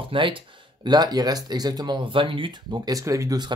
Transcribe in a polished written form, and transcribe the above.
Fortnite. Là, il reste exactement 20 minutes. Donc, est-ce que la vidéo sera